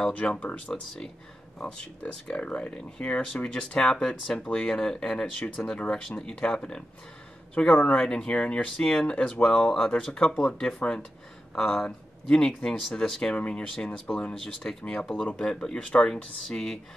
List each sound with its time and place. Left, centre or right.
0.1 s speech: left
11.5 s speech: centre
13.3 s speech: left